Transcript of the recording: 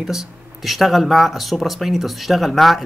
تشتغل مع ال supraspinatus، تشتغل مع.